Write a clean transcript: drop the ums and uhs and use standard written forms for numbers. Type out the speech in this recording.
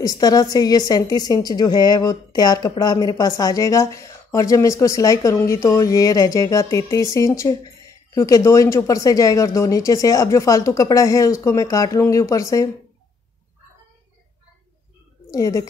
इस तरह से ये 37 इंच जो है वो तैयार कपड़ा मेरे पास आ जाएगा। और जब मैं इसको सिलाई करूँगी तो ये रह जाएगा 33 इंच, क्योंकि 2 इंच ऊपर से जाएगा और 2 नीचे से। अब जो फालतू कपड़ा है उसको मैं काट लूँगी ऊपर से। ये देखिए।